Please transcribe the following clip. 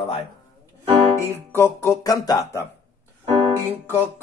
Vai. Il cocco cantata. In cocco.